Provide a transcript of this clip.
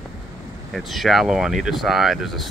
It's shallow on either side. There's a